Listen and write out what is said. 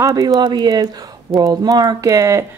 Hobby Lobby is, World Market.